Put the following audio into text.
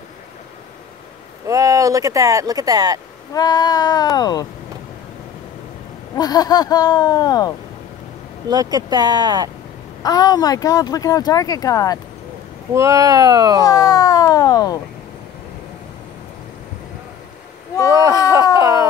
Whoa, look at that, look at that. Whoa. Whoa. Look at that. Oh my God, look at how dark it got. Whoa. Whoa. Whoa.